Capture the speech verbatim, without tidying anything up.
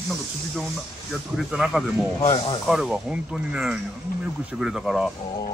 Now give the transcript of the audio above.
なんか釣り人をやってくれた中でも、はいはい、彼は本当にね、何でもよくしてくれたから。